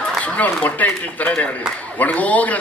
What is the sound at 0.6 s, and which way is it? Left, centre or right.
A man's voice, left.